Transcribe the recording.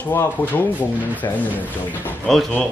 좋아, 좋은 고무 냄새 아니면 좀. 좋아.